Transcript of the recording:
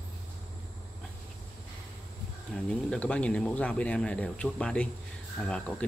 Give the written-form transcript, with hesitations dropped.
Những các bác nhìn thấy mẫu dao bên em này đều chốt 3 đinh và có cái.